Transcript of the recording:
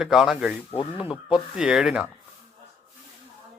കാണാൻ കഴിയും. 1:37-നാണ്.